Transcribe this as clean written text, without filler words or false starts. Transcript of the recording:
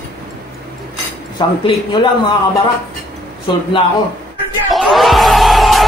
Isang click nyo lang mga kabarak, solve na ako.